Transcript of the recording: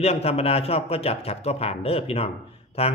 เรื่องธรรมดาชอบก็จัดขัดก็ผ่านเด้อพี่น้องทาง